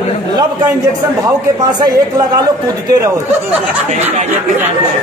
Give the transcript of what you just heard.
Love का injection भाव के पास है, एक लगा लो कूदते रहो।